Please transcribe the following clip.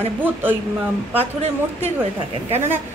মানে ভূত, ওই পাথরের মূর্তির হয়ে থাকেন। কেননা